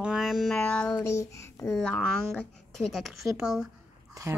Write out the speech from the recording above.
Formerly belonged to the Triple.